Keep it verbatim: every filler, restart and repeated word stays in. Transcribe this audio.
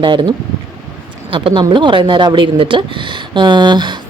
ഉണ്ടായിരുന്നു. അപ്പം നമ്മൾ കുറേ നേരം അവിടെ ഇരുന്നിട്ട്.